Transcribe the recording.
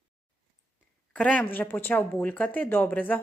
Крем вже почав булькати, добре.